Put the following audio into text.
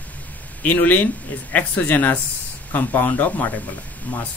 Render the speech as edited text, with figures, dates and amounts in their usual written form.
Inulin is exogenous compound of